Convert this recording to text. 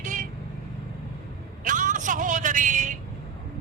నా సహోదరి.